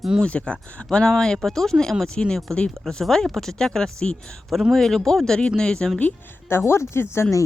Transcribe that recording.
Музика. Вона має потужний емоційний вплив, розвиває почуття краси, формує любов до рідної землі та гордість за неї.